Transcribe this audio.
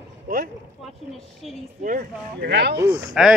What? Watching a shitty Super Bowl. Your house? Hey.